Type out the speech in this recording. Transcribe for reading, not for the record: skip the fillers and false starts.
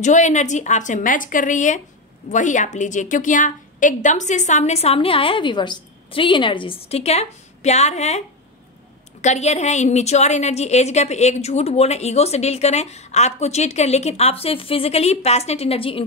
जो एनर्जी आपसे मैच कर रही है वही आप लीजिए, क्योंकि यहाँ एकदम से सामने सामने आया है व्यूअर्स, 3 एनर्जीज, ठीक है। प्यार है, करियर है, immature energy, age gap, एक झूठ बोल रहे हैं, ईगो से डील करें, आपको चीट करें, लेकिन आपसे physically passionate energy.